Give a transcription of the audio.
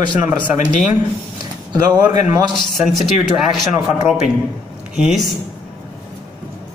Question number 17. The organ most sensitive to action of atropine is?